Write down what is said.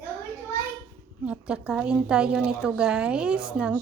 At kakain tayo nito, guys, ng